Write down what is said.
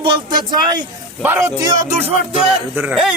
বলতে চাই, ভারতীয় দূষরদের এই।